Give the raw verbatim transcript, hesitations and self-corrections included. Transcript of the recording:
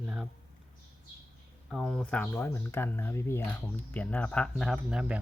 นะครับ เอาสามร้อยเหมือนกันนะครับพี่ๆอ่ะผมเปลี่ยนหน้าพระนะครับนะแบ่ง